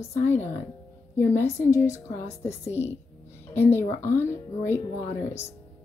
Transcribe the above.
Sidon, your messengers crossed the sea, and they were on great waters.